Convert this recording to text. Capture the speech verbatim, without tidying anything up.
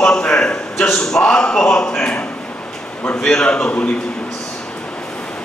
बहुत है, जज्बात बहुत हैं, but where are the holy tears?